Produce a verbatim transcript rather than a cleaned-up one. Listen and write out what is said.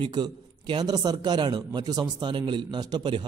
ഭൂമിക്ക് കേന്ദ്ര സർക്കാരാണ് മറ്റു സംസ്ഥാനങ്ങളിൽ നഷ്ടപരിഹാരം.